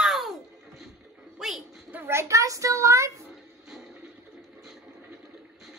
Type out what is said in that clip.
Wait, the red guy's still alive?